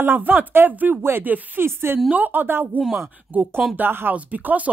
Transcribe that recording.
Gallivant everywhere, dey feel say no other woman go come that house because of.